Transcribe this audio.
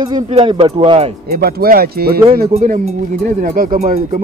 Hizi mpira ni Batuai. Batuai acheze. Batuai ni kuongea na mguu zingine zinakaa kama.